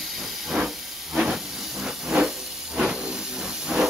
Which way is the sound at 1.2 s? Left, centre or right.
Centre.